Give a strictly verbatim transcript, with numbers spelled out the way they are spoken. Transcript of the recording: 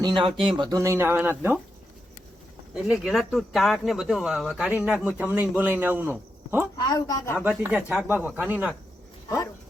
નહીં આવતી, બધું નહીં આવવાના જ નો. એટલે ગેલા, તું ચાક ને બધું વ- વઘારી નાખ, હું ચમને બોલાઈને આવું નો હો. સારું કાકા. હા ભતીજા, શાક બાક વઘારી નાખ હો. સારું.